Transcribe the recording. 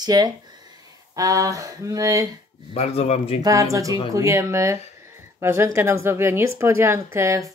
A my bardzo wam dziękujemy. Bardzo dziękujemy. Marzenka nam zrobiła niespodziankę.